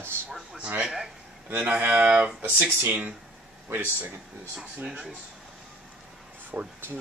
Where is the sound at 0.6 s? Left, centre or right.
Right.